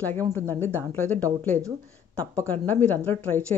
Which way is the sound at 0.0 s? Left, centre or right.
Centre.